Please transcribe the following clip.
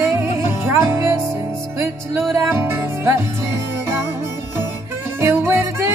Drop your sins, quit to load up, but too long. It will.